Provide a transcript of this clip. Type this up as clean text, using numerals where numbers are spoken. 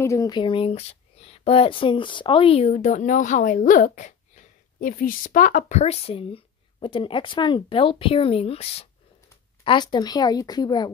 Doing Pyraminx. But since all of you don't know how I look, if you spot a person with an X-Man Bell Pyraminx, ask them, hey, are you Kuber at